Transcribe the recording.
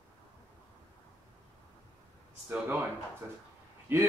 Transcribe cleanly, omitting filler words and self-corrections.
Still going. It says, you